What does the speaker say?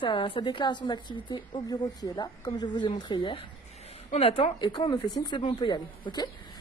Sa déclaration d'activité au bureau qui est là, comme je vous ai montré hier. On attend et quand on nous fait signe, c'est bon, on peut y aller, ok?